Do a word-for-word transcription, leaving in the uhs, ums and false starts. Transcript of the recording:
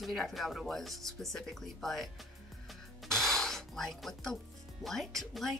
Video, I forgot what it was specifically, but like, what the what? Like,